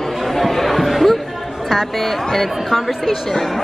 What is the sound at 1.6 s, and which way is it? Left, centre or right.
Speech, centre.